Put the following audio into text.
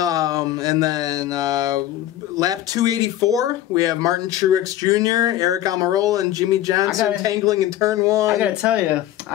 And then lap 284, we have Martin Truex Jr., Aric Almirola, and Jimmie Johnson tangling in turn one. I gotta tell you,